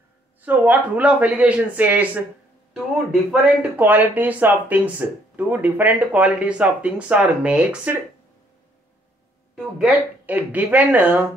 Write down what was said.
So what rule of alligation says, two different qualities of things, two different qualities of things are mixed to get a given